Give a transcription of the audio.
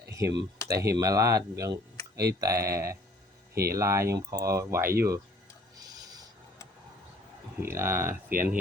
แต่เหมราชยังไอ้แต่ เหลายังพอไหวอยู่ เหลาเสียนเห